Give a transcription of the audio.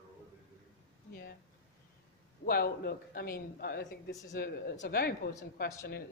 Yeah. Well, look, I mean, I think this is it's a very important question.